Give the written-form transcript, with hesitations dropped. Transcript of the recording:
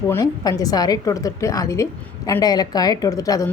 Spoon പഞ്ചസാര ഇട്ട് കൊടുത്തിട്ട് അതിൽ 2 ഏലക്കായ ഇട്ട് കൊടുത്തിട്ട് അതൊന്ന്.